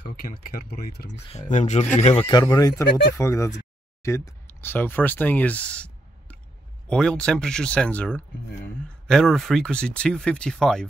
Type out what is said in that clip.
How can a carburetor misfire? Then George, you have a carburetor? What the fuck? That's shit. So first thing is oil temperature sensor. Yeah. Error frequency 255.